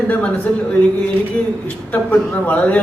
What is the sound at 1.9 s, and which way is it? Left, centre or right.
Speech, left.